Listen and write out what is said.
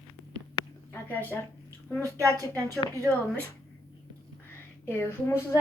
Arkadaşlar, humus gerçekten çok güzel olmuş. Humusu.